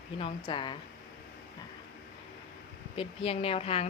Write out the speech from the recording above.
พี่น้องจ๋า เป็นเพียงแนวทาง